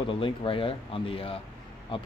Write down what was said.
The link right here on the up.